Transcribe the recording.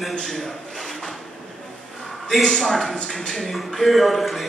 Peninsula. These sightings continued periodically.